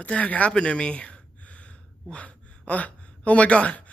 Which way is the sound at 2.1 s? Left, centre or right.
Left.